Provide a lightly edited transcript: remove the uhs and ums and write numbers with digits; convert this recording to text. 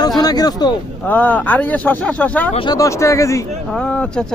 সোনা গৃহস্থ। আর ইয়ে শশা, শশা? শশা 10 টাকা কেজি। আচ্ছা।